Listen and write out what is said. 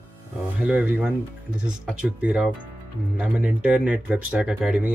Hello everyone, this is Achyut P. Rao. I'm an intern at Webstack Academy.